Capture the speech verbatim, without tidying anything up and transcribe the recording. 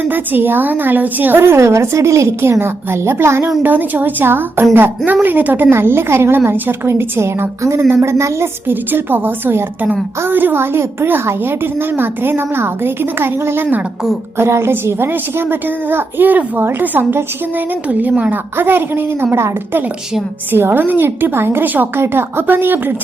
എന്താ ചെയ്യാന്ന് ആലോചിച്ച് ഒരു റിവർ സൈഡിൽ ഇരിക്കുകയാണ്. വല്ല പ്ലാനും ഉണ്ടോന്ന് ചോദിച്ചാ ഉണ്ട്. നമ്മൾ ഇനി തൊട്ട് നല്ല കാര്യങ്ങൾ മനുഷ്യർക്ക് വേണ്ടി ചെയ്യണം. അങ്ങനെ നമ്മുടെ നല്ല സ്പിരിച്വൽ പവേഴ്സ് ഉയർത്തണം. ആ ഒരു വാല്യൂ എപ്പോഴും ഹൈ ആയിട്ടിരുന്നാൽ മാത്രമേ നമ്മൾ ആഗ്രഹിക്കുന്ന കാര്യങ്ങളെല്ലാം നടക്കൂ. ഒരാളുടെ ജീവൻ രക്ഷിക്കാൻ പറ്റുന്നത് ഈ ഒരു വേൾഡ് സംരക്ഷിക്കുന്നതിനും തുല്യമാണ്. അതായിരിക്കണം ഇനി നമ്മുടെ അടുത്ത ലക്ഷ്യം. സിയോളൊന്ന് ഞെട്ടി ഭയങ്കര ഷോക്കായിട്ട്, അപ്പൊ നീ ആ ബ്രിഡ്ജ്.